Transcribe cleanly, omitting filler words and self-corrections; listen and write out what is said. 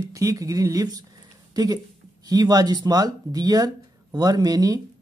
Thick green leaves, ठीक है। He was small, there were many।